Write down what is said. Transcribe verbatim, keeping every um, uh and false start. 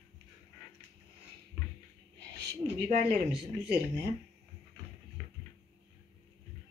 Şimdi biberlerimizin üzerine